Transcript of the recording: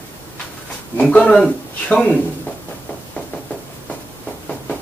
문과는 형.